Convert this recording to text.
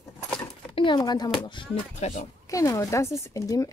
Und hier am Rand haben wir noch Schnittbretter. Genau, das ist in dem